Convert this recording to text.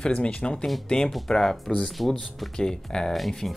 Infelizmente não tem tempo para os estudos, porque, enfim,